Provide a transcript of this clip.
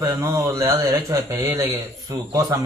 Pero no le da derecho de pedirle su cosa.